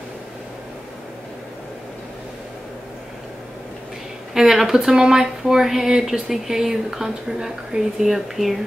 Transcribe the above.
And then I put some on my forehead just in case the contour got crazy up here.